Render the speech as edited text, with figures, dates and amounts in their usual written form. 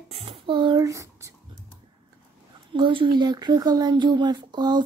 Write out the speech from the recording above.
First go to electrical and do my all.